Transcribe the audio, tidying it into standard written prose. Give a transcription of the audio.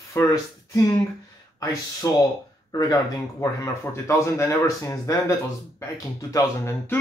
First thing I saw regarding Warhammer 40,000, and ever since then, that was back in 2002.